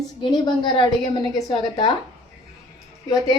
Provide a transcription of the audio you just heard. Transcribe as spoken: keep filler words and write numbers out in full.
ಗಿಣಿ ಬಂಗಾರ ಅಡುಗೆ ಮನೆಗೆ ಸ್ವಾಗತ. ಇವತ್ತೇನು.